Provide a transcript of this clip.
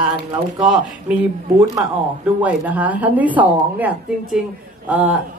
แล้วก็มีบูธมาออกด้วยนะคะท่านที่สองเนี่ยจริงๆ